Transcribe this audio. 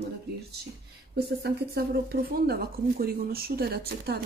Ad aprirci. Questa stanchezza profonda va comunque riconosciuta ed accettata.